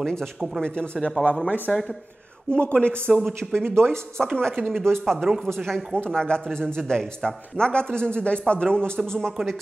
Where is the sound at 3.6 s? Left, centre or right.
Right.